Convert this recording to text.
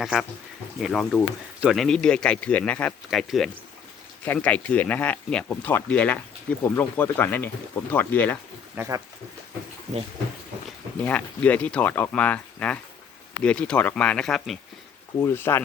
นะครับเนี่ยลองดูส่วนในนี้เดือยไก่เถื่อนนะครับ ไก่เถื่อน แข้งไก่เถื่อนนะฮะเนี่ยผมถอดเดือยแล้วที่ผมลงโพสต์ไปก่อนนะเนี่ยผมถอดเดือยแล้วนะครับ นี่ฮะเดือยที่ถอดออกมานะ เดือยที่ถอดออกมานะครับนี่ คู่สั้น